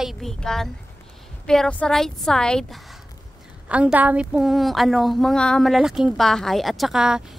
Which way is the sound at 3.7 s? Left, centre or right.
Centre.